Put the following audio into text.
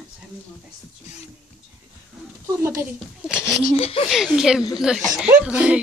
So how many more vests do I need? Oh, my belly. Kim, look. Hello.